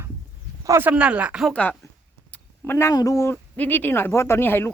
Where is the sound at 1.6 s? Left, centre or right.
Left.